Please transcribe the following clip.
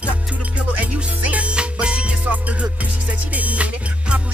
Stuck to the pillow and you seen it. But she gets off the hook 'cause she said she didn't mean it. Probably.